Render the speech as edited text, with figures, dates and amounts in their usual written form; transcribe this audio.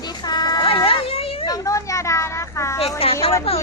ดีค่ะ น้องนุ่นยาดานะคะ วันนี้วันที่